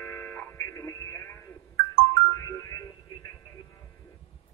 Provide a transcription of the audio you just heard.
Oke, demikian. Yang lain-lain Mas Wicaksono.